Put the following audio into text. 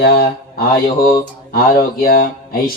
ఆయుః ఆరోగ్య.